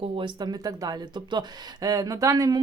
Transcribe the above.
Когось там і так далі. Тобто на даний момент.